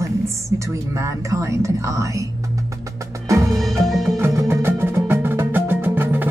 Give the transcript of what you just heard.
Between mankind and I.